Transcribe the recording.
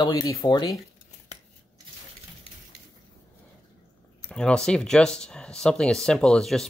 WD-40. And I'll see if just something as simple as just